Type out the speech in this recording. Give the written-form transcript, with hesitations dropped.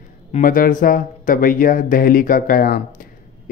मदरसा तैयबा दिल्ली का क़याम।